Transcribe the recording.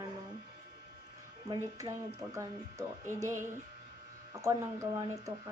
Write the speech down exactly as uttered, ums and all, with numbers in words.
Ano, maliit lang yung pagganto. E di, ako nang gawa nito.